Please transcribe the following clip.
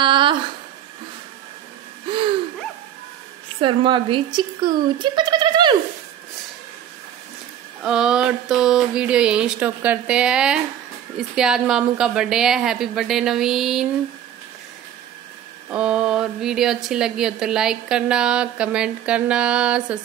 शर्मा गई चिक्कू चिक्कू चिक्कू चिक्कू। और तो वीडियो यहीं स्टॉप करते हैं। इसके आज मामू का बर्थडे है, हैप्पी बर्थडे नवीन। और वीडियो अच्छी लगी हो तो लाइक करना, कमेंट करना, सब्सक्राइब।